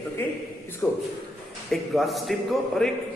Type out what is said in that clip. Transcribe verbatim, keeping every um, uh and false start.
Okay, इसको एक glass strip को और एक।